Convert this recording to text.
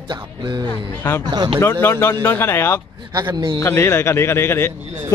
จับเลย ครับโดนคันไหนครับ ห้าคันนี้ คันนี้เลยคันนี้คันนี้คันนี้